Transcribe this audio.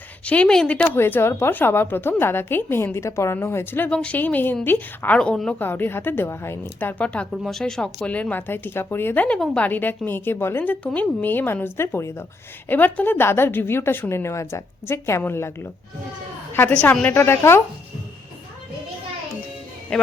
সেই মেহেন্দিটা হয়ে যাওয়ার পর সবার প্রথম দাদাকেই মেহেন্দিটা পরানো হয়েছিল এবং সেই মেহেন্দি আর অন্য কাউরির হাতে দেওয়া হয়নি। তারপর ঠাকুরমশাই সকলের মাথায় টিকা পরিয়ে দেন এবং বাড়ির এক মেয়েকে বলেন যে তুমি মেয়ে মানুষদের পরিয়ে দাও। এবার তাহলে দাদার রিভিউটা শুনে নেওয়া যাক যে কেমন লাগলো। হাতে সামনেটা দেখাও।